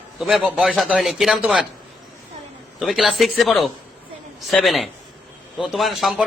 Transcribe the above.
তুমি বয়স হয়তো হয়নি। কি নাম তোমার? তুমি ক্লাস 6-এ পড়ো? 7-এ। তো তোমার সম্পর্ক।